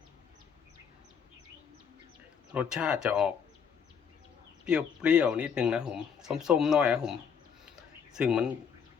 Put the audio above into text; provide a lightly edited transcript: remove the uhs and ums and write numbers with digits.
รสชาติจะออก เปรี้ยวๆนิดนึงนะผมส้มๆหน่อยนะผม ซึ่งมัน